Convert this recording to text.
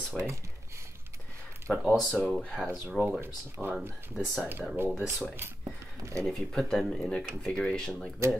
Way, but also has rollers on this side that roll this way. And if you put them in a configuration like this,